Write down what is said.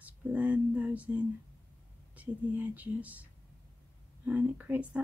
Just blend those in to the edges, and it creates that